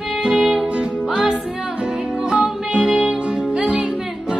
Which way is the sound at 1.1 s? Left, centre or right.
Right.